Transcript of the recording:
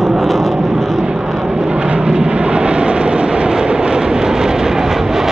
(no speech)